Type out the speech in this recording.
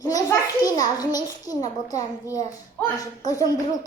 Zmień skina, bo ten, wiesz, może poziom brud.